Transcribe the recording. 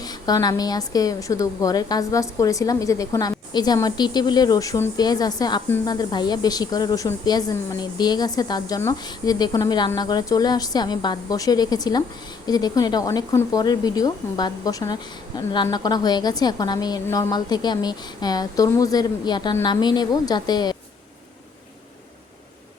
কারণ আমি আজকে শুধু ঘরের কাজ বাজ করেছিলাম। এই যে দেখুন, আমি এই যে আমার টি টেবিলে রসুন পেঁয়াজ আছে, আপনাদের ভাইয়া বেশি করে রসুন পেঁয়াজ মানে দিয়ে গেছে তার জন্য। এই যে দেখুন আমি রান্নাঘরে চলে আসছি, আমি ভাত বসিয়ে রেখেছিলাম। এই যে দেখুন এটা অনেকক্ষণ পরের ভিডিও, ভাত বসানো রান্না করা হয়ে গেছে। এখন আমি নর্মাল থেকে আমি তরমুজের ইয়াটা নামিয়ে নেব যাতে।